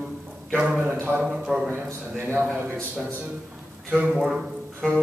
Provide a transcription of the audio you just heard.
Government entitlement programs, and they now have expensive comorbid.